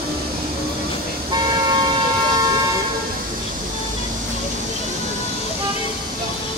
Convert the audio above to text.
(no speech)